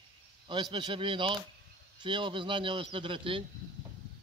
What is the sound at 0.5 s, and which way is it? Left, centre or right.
Speech, centre.